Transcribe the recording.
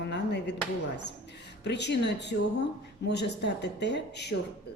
Вона не відбулась. Причиною цього може стати те, що